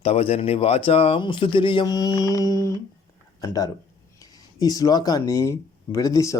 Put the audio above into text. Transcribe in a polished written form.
తవ జనని వాచాం స్తుతిరియం అంటారు. ఈ శ్లోకాన్ని విడదీసి.